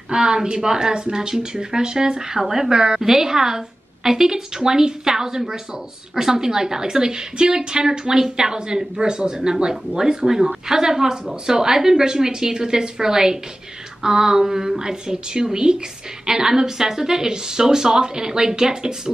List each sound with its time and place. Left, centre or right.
0.1 s a woman's voice: centre